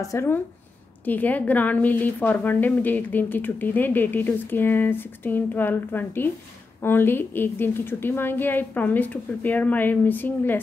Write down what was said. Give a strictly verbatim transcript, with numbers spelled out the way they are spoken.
हूँ, ठीक है। Grant me leave for one day, मुझे एक दिन की छुट्टी दें। डेटेड उसकी है sixteen twelve twenty only, एक दिन की छुट्टी मांगी। I promise to prepare my missing।